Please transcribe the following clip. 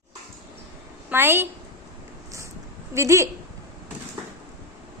माई, विधी.